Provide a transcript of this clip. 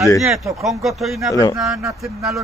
A nie, to Kongo to i nawet na tym, na